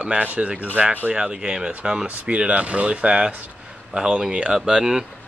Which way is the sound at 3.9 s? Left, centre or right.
Right.